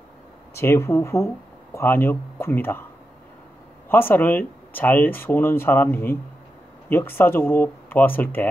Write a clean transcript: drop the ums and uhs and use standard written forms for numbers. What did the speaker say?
제후후 관역후입니다. 화살을 잘 쏘는 사람이 역사적으로 보았을 때.